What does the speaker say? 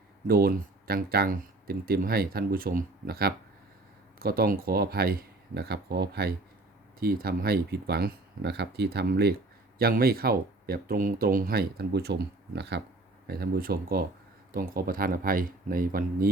โดนจังๆเต็มๆให้ท่านผู้ชมนะครับ ก็ต้องขออภัยนะครับ ขออภัย ที่ทำให้ผิดหวังนะครับ ที่ทำเลขยังไม่เข้าแบบตรงๆให้ท่านผู้ชมนะครับ ให้ท่านผู้ชมก็ต้องขอประทานอภัยในวันนี้